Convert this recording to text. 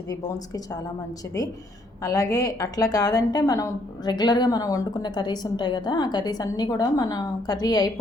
బోన్స్కి చాలా మంచిది. అలాగే అట్లా కాదంటే మనం రెగ్యులర్గా మనం వండుకునే కర్రీస్ ఉంటాయి కదా, ఆ కర్రీస్ అన్నీ కూడా మన కర్రీ.